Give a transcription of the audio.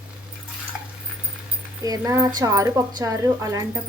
ఏదైనా చారు, పప్పుచారు అలాంటప్పుడు.